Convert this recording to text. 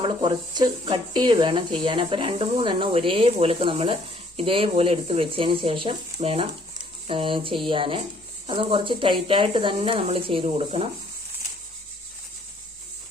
നമ്മൾ കുറച്ച് കട്ടിയിൽ വേണം ചെയ്യാൻ. അപ്പോൾ 2-3 എണ്ണം ഒരേപോലൊക്കെ നമ്മൾ ഇതേപോലെ എടുത്ത് വെച്ചതിന് ശേഷം വേണം ചെയ്യാൻ. അതും കുറച്ച് ടൈറ്റായിട്ട് തന്നെ നമ്മൾ ചെയ്ത് കൊടുക്കണം.